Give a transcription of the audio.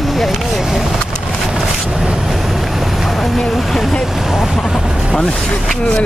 Y ahí lo dejé. Ay, me duele todo. ¿Dónde? Me duele.